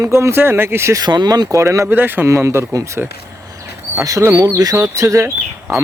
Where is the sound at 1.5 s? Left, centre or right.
Right.